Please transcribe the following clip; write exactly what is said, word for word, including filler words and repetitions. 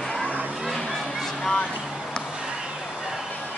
Nine.